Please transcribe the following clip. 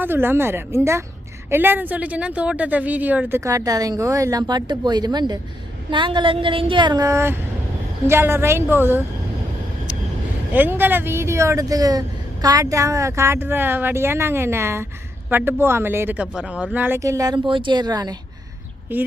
மாதுளை மரம். இந்த எல்லாரும் சொல்லிச்சுன்னா தோட்டத்தை வீடியோ எடுத்து காட்டாதீங்கோ, எல்லாம் பட்டு போயிடுமெண்டு. நாங்கள் எங்களை இங்கே பாருங்க, இஞ்சால ரெயின் போகுது. எங்களை வீடியோ எடுத்து காட்டுற வடியாக நாங்கள் என்ன பட்டு போகாமலே இருக்க போகிறோம். ஒரு நாளைக்கு எல்லாரும் போய் சேர்றானே.